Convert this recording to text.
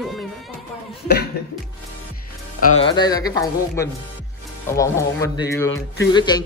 Mình vẫn qua quay. Ở đây là cái phòng của mình. Phòng mình thì chưa có trang.